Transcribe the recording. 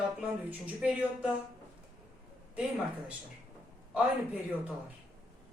Katman da 3. periyotta. Değil mi arkadaşlar? Aynı periyottalar.